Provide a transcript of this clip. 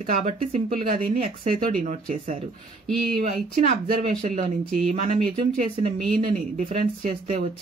కాబట్టి సింపుల్గా దీన్ని ఎక్స్ఐతో డినోట్ చేశారు. ఈ ఇచ్చిన అబ్జర్వేషన్లో నుంచి మనం ఎజ్యూమ్ చేసిన మీన్ని డిఫరెన్స్ చేస్తే వచ్చే